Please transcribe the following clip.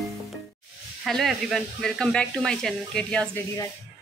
Hello everyone, welcome back to my channel KTR's daily life.